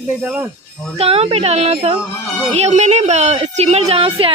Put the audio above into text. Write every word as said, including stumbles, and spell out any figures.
कहाँ पे डालना था ये? मैंने स्टीमर जहाँ से।